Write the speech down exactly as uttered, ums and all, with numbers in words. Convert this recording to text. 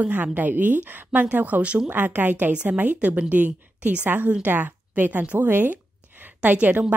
Hàm đại úy, mang theo khẩu súng a ca chạy xe máy từ Bình Điền, thị xã Hương Trà về thành phố Huế. Tại chợ Đông.